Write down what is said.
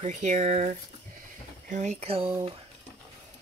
Here. Here we go.